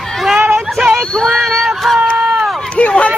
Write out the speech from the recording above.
Way to take one apple! He wants.